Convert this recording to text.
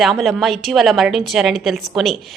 శ్యామలమ్మ ఇటీవల మరణించారని తెలుసుకుని